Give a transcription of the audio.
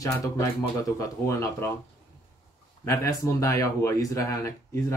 Meg magatokat holnapra, mert ezt mondá Jahua Izraelnek.